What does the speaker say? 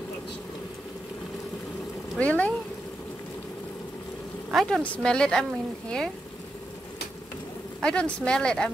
Really? I don't smell it. I'm in here. I don't smell it. I'm